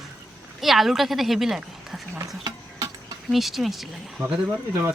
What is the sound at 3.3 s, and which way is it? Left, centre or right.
Speech, centre.